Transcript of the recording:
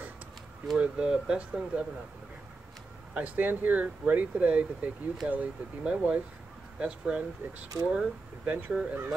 You are the best thing to ever happen to me. I stand here ready today to take you, Kelly, to be my wife, best friend, explorer, adventurer, and